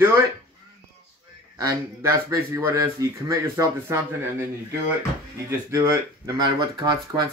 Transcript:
Do it. And that's basically what it is. You commit yourself to something and then you do it. You just do it, no matter what the consequence.